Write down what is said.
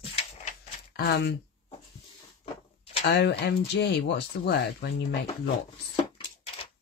OMG, what's the word when you make lots?